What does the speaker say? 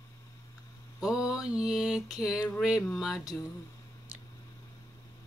Onye kere mmadụ.